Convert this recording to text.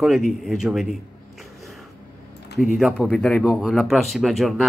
Mercoledì e giovedì. Quindi dopo vedremo la prossima giornata.